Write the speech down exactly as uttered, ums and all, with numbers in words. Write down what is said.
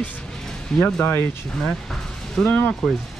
E a Diet, né? Tudo a mesma coisa.